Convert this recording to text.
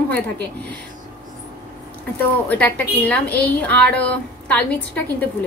হয়ে থাকে। তো এটা একটা কিনলাম। এই আর তালমিছরিটা কিনতে ভুলে।